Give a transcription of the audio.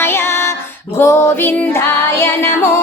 గోవిందాయ నమో.